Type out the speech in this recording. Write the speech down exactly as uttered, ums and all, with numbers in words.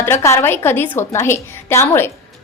मात्र कारवाई कधीच होत नाही. त्यामुळे.